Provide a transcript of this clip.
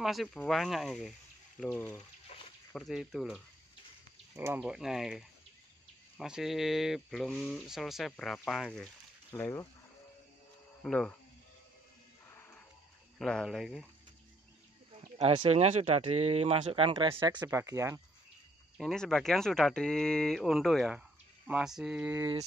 Masih banyak ini loh, seperti itu loh lomboknya ini masih belum selesai berapa ini lah itu loh. Lah ini hasilnya sudah dimasukkan kresek sebagian. Ini sebagian sudah diunduh ya, masih.